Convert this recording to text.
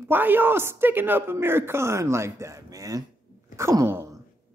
Why y'all sticking up Amir Khan like that, man? Come on.